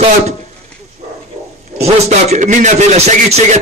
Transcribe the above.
Hoztak mindenféle segítséget.